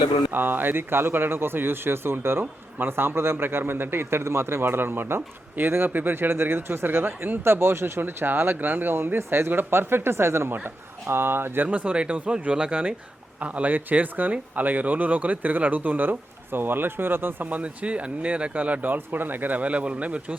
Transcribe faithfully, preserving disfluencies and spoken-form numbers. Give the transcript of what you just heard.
ఆ, ఇది కాలు కడగడం కోసం యూస్ చేస్తూ ఉంటారు. మన సాంప్రదాయం ప్రకారం ఏంటంటే ఇత్తడిది మాత్రమే వాడాలన్నమాట. ఈ విధంగా ప్రిపేర్ చేయడం జరిగింది. చూసారు కదా, ఎంత బాగుంది చూడండి, చాలా గ్రాండ్గా ఉంది. సైజ్ కూడా పర్ఫెక్ట్ సైజ్ అనమాట. జర్మన్ స్టోర్ ఐటమ్స్లో జోలా కానీ, ఆ, అలాగే చైర్స్ కానీ, అలాగే రోలు రోకలు తిరగలు అడుగుతూ ఉన్నారు. సో వరలక్ష్మి వ్రతం సంబంధించి అన్ని రకాల డాల్స్ కూడా నా దగ్గర అవైలబుల్ ఉన్నాయి. మీరు.